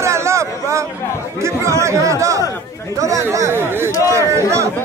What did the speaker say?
That left, bro. Keep your right hand up. Throw that left. Keep your right hand up.